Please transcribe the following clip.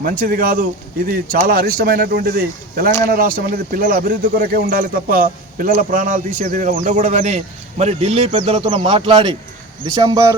మంచిది కాదు, ఇది చాలా అరిష్టమైనటువంటిది. తెలంగాణ రాష్ట్రం అనేది పిల్లల అభివృద్ధి కొరకే ఉండాలి తప్ప పిల్లల ప్రాణాలు తీసేదిగా ఉండకూడదని మరి ఢిల్లీ పెద్దలతో మాట్లాడి డిసెంబర్